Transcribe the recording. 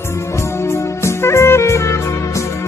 (no speech)